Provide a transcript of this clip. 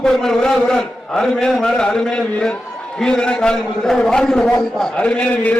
ஒரு ஆள் ஒரு ஆள். அருமையான மாடு, அருமையான வீரர். வீரனா காலை அருமையான வீரர்.